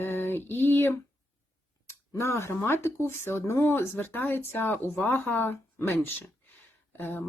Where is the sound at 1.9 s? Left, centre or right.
Left.